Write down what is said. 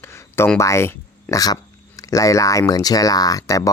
ตรงใบนะครับ ลายๆเหมือนเชื้อราแต่